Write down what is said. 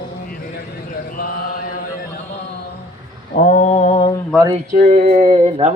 ઓમ મરીચે.